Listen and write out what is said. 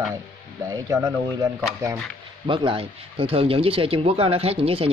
Lại để cho nó nuôi lên cò cam bớt lại. Thường thường những chiếc xe Trung Quốc đó, nó khác những chiếc xe.